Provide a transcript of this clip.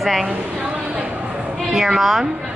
Your mom?